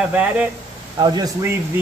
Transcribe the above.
Have at it. I'll just leave the